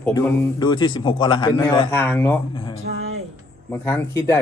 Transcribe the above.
ผมมัน ดูที่16อรหันต์ เป็นนั่นแหละ แนวทางเนาะ ใช่ บางครั้งคิดได้